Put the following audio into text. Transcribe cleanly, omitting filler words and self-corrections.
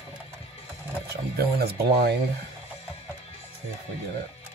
Which I'm doing is blind. See if we get it.